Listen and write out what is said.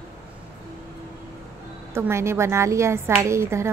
तो मैंने बना लिया है सारे। इधर।